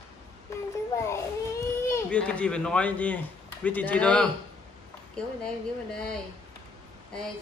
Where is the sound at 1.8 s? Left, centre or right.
Centre.